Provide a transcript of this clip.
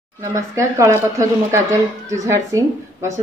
ନମସ୍କାର, କଳାପଥରରୁ ମୁଁ କାଜଲ ଜୁଝାର ସିଂ।